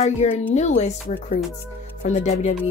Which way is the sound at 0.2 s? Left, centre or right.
Left.